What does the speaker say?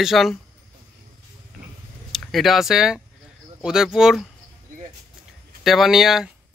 এটা আছে উদয়পুর, টেবানিয়া।